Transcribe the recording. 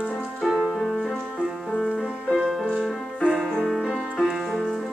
(no speech)